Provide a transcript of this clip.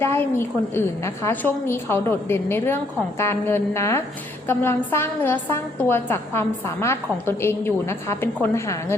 ได้มีคนอื่นนะคะ ช่วงนี้เขาโดดเด่นในเรื่องของการเงินนะกำลังสร้างเนื้อสร้างตัวจากความสามารถของตนเองอยู่นะคะ เป็นคนหาเงิน